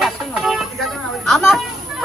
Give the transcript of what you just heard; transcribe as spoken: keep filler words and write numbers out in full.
আমার।